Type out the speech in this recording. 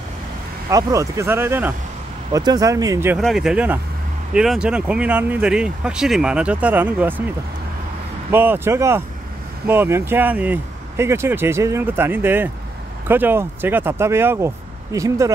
앞으로 어떻게 살아야 되나, 어떤 삶이 이제 허락이 되려나, 이런저런 고민하는 이들이 확실히 많아졌다라는 것 같습니다. 뭐 제가 뭐 명쾌한 해결책을 제시해 주는 것도 아닌데 그저 제가 답답해하고 힘들어.